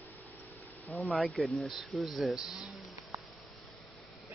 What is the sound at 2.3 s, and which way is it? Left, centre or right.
Speech, centre.